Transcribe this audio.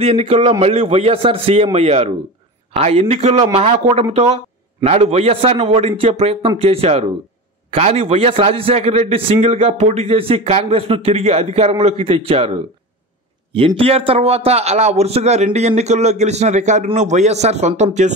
ఎన్నికల్లో మళ్లీ వైఎస్ఆర్ సీఎం అయ్యారు. ఆ ఎన్నికల్లో మహాకూటమితో నాడు వైఎస్ఆర్ను ఓడించే ప్రయత్నం చేశారు. కానీ వైఎస్ రాజశేఖర రెడ్డి సింగిల్గా పోటీ చేసి కాంగ్రెస్ను తిరిగి అధికారంలోకి తెచ్చారు. ఎన్టీఆర్ తర్వాత అలా వరుసగా రెండు ఎన్నికల్లో గెలిచిన రికార్డును వైఎస్ఆర్ సొంతం చేసుకున్నారు.